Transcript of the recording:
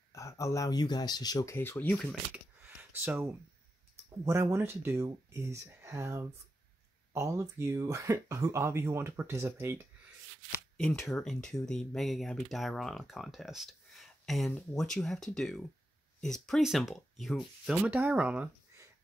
Allow you guys to showcase what you can make. So what I wanted to do is have all of you who want to participate enter into the Megagabby Diorama contest. And what you have to do is pretty simple. You film a diorama.